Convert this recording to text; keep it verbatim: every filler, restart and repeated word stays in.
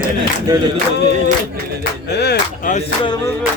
Evet, aşçılarımız.